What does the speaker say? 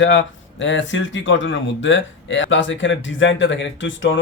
এটা সিল্কি কটনের মধ্যে, প্লাস এখানে ডিজাইনটা দেখেন একটু স্টোন।